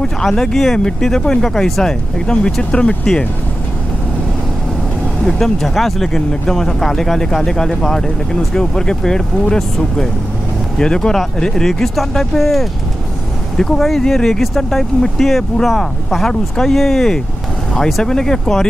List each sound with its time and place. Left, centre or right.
0.0 s speech: centre
5.2 s speech: centre